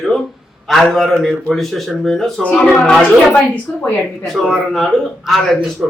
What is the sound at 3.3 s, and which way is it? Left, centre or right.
Speech, left.